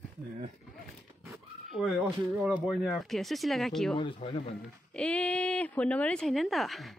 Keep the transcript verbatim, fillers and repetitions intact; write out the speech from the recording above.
ए ओए, अस्ति एउटा बहिनी आएको थियो, सुशीला काकी हो। मैले छैन भन्छु। ए, फोन नम्बरै छैन नि त।